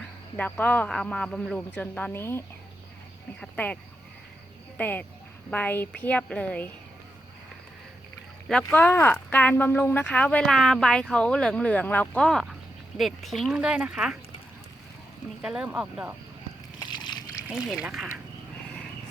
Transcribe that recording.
แล้วก็เอามาบำรุงจนตอนนี้ นี่ค่ะแตกใบเพียบเลย แล้วก็การบำรุงนะคะ เวลาใบเขาเหลืองๆเราก็เด็ดทิ้งด้วยนะคะ นี่ก็เริ่มออกดอก ให้เห็นแล้วค่ะ